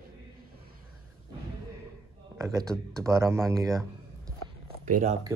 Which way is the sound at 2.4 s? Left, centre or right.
Centre.